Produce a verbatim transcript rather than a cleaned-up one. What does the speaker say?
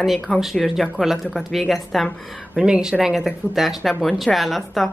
Hangsúlyos gyakorlatokat végeztem, hogy mégis a rengeteg futás ne bontsa el azt a